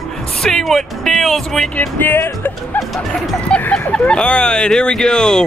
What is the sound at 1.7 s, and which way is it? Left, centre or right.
Music, left.